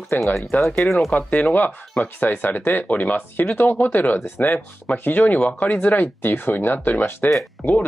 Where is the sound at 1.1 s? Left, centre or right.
Left.